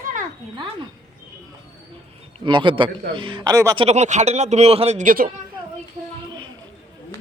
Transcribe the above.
নখের দাগ। আরে ওই বাচ্চাটা ওখানে খাটে না, তুমি ওখানে গেছো।